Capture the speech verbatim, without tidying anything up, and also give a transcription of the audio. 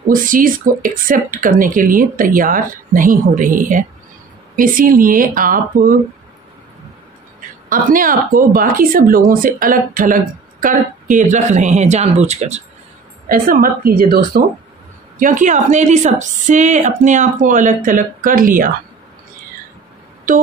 उस चीज़ को एक्सेप्ट करने के लिए तैयार नहीं हो रही है। इसीलिए आप अपने आप को बाकी सब लोगों से अलग थलग करके रख रहे हैं जानबूझकर। ऐसा मत कीजिए दोस्तों, क्योंकि आपने यदि सबसे अपने आप को अलग थलग कर लिया। तो।